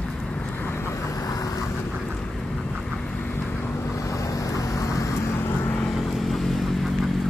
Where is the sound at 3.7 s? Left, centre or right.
Left.